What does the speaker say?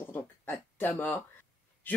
Donc à Tama. Je